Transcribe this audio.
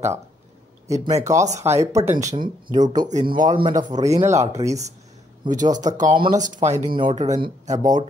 It may cause hypertension due to involvement of renal arteries, which was the commonest finding noted in about